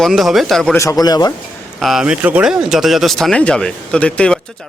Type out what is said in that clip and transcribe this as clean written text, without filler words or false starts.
বন্ধ হবে, তারপরে সকলে আবার মেট্রো করে যথাযথ স্থানে যাবে। তো দেখতেই পাচ্ছ।